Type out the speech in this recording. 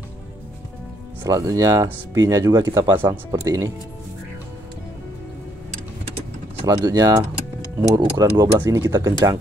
Selanjutnya spinya juga kita pasang seperti ini. Selanjutnya mur ukuran 12 ini kita kencangkan.